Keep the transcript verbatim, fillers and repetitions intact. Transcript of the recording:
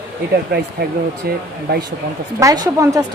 এটার প্রাইস থাকবে হচ্ছে বাইশশো পঞ্চাশ টাকা। বাইশশো পঞ্চাশ।